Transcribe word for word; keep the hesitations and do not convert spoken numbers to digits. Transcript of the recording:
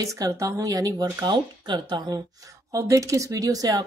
करता हूँ, यानी वर्कआउट करता हूँ। होप that कि इस वीडियो से आप।